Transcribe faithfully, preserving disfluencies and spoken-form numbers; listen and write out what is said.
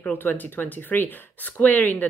April twenty twenty-three, squaring the